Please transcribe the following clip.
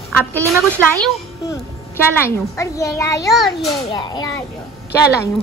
आपके लिए मैं कुछ लाई हूँ? क्या लाई हूँ? और ये लाई हूँ और ये लाई हूँ। क्या लाई हूँ?